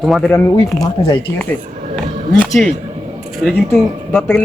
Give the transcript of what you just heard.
তোমাদের আমি ওই মাঠে যাই, ঠিক আছে? নিচেই এটা কিন্তু ধরতে গেলে।